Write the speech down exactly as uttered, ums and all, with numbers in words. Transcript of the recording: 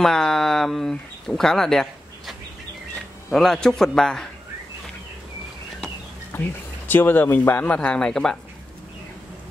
Mà cũng khá là đẹp. Đó là trúc Phật Bà. Chưa bao giờ mình bán mặt hàng này các bạn.